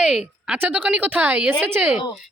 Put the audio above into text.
এই আচার দোকানি কোথায় এসেছে?